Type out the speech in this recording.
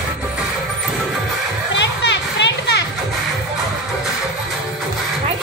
Front back, front back.